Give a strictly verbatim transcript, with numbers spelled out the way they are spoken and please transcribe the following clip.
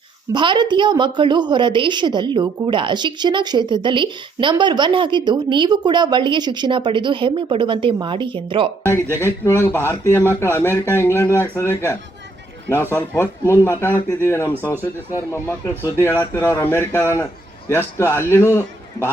ಭಾರತೀಯ ಮಕ್ಕಳು ಹೊರದೇಶದಲ್ಲೂ ಕೂಡ ಶಿಕ್ಷಣ ಕ್ಷೇತ್ರದಲ್ಲಿ ನಂಬರ್ ಒನ್ ಆಗಿದ್ದು, ನೀವು ಕೂಡ ಒಳ್ಳೆಯ ಶಿಕ್ಷಣ ಪಡೆದು ಹೆಮ್ಮೆ ಪಡುವಂತೆ ಮಾಡಿ ಎಂದರು. ಜಗತ್ತಿನೊಳಗೆ ಭಾರತೀಯ ಮಕ್ಕಳು ಅಮೆರಿಕ, ಇಂಗ್ಲೆಂಡ್ದಾಗ ಸದ್ಯಕ್ಕ ನಾವು ಸ್ವಲ್ಪ ಹೊತ್ತು ಮುಂದೆ ಮಾತಾಡತ್ತಿದ್ದೀವಿ. ನಮ್ಮ ಸಂಸದಿ ಸರ್ ಮೊಮ್ಮಕ್ಕಳು ಸುದ್ದಿ ಹೇಳತ್ತಿರೋ ಅವ್ರು ಅಮೆರಿಕಾದನ ಎಷ್ಟು ಅಲ್ಲಿನೂ.